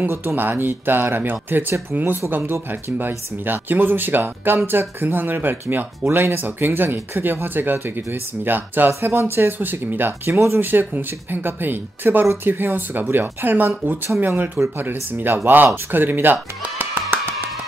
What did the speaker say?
것도 많이 있다라며 대체 복무 소감도 밝힌 바 있습니다. 김호중 씨가 깜짝 근황을 밝히며 온라인에서 굉장히 크게 화제가 되기도 했습니다. 자, 세 번째 소식입니다. 김호중 씨의 공식 팬카페인 트바로티 회원수가 무려 85,000명을 돌파를 했습니다. 와우, 축하드립니다.